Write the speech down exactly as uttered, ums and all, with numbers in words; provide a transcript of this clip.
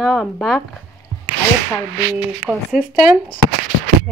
Now I'm back. I hope I'll be consistent.